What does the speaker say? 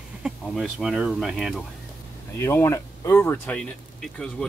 Almost went over my handle. Now you don't want to over tighten it, because what